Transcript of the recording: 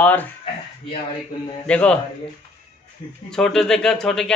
और ये हमारी कुन्नू है। देखो छोटे देखो, छोटे क्या।